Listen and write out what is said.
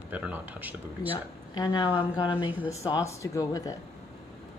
Better not touch the booties yet. And now I'm gonna make the sauce to go with it.